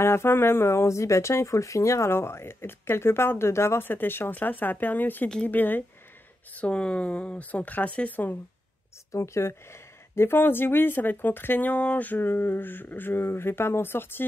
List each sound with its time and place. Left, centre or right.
0.0 s speech: left
6.5 s speech: centre
9.1 s speech: left